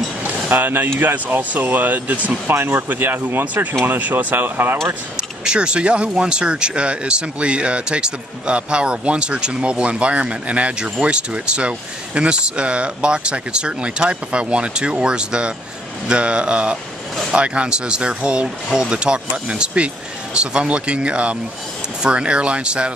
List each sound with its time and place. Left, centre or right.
0.5 s speech: right
2.4 s speech: right
2.9 s speech: right
5.4 s speech: centre